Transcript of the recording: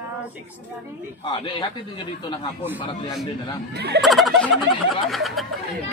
650. Ah, di, ihatid ninyo dito ng hapon para 300 na lang. Di ba?